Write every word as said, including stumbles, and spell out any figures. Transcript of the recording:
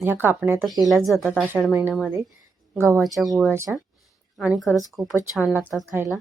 ह्या कापण्या तर केल्याच जातात आषाढ महिन्यामध्ये गव्हाच्या गुळाच्या आणि खरंच खूपच छान लागतात खायला.